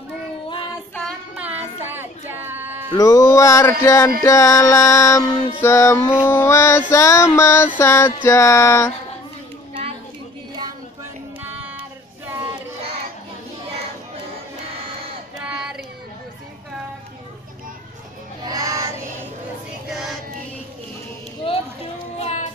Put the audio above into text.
Semua sama saja. Luar dan dalam semua sama saja. Sikat gigi yang benar dari gusi ke gigi. Dari gusi ke gigi. Dua.